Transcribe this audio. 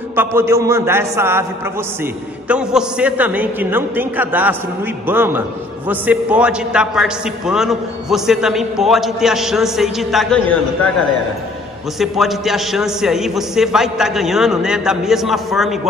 Para poder eu mandar essa ave para você. Então você também que não tem cadastro no IBAMA, você pode estar participando, você também pode ter a chance aí de estar ganhando, tá, galera? Você pode ter a chance aí, você vai estar ganhando, né, da mesma forma igual.